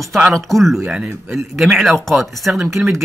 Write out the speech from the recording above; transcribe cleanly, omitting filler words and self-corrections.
المستعرض كله، يعني جميع الأوقات. استخدم كلمة.